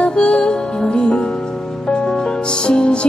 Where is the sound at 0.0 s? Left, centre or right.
Left.